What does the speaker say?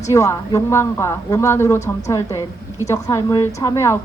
지와 욕망과 오만으로 점철된 이기적 삶을 참회하고.